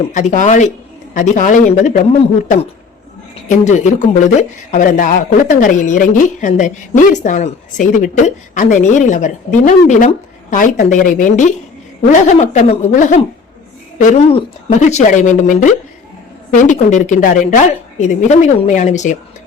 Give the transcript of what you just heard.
அதிகாலை அதிகாலை என்பது பிரம்ம முகூர்த்தம் என்று இருக்கும் பொழுது அவர் அந்த குளத்தங்கரையில் இறங்கி அந்த நீர் ஸ்நானம் செய்துவிட்டு அந்த நீரில் அவர் தினம் தினம் தாய் தந்தையரை வேண்டி உலகம் பெரும் மகிழ்ச்சி அடைய வேண்டும் என்று வேண்டிக் கொண்டிருக்கின்றார் என்றால் இது மிக மிக உண்மையான விஷயம்.